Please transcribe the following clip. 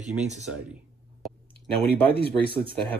Humane Society. Now, when you buy these bracelets that have